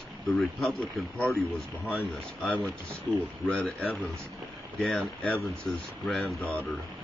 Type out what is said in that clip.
The Republican Party was behind this. I went to school with Greta Evans, Dan Evans's granddaughter.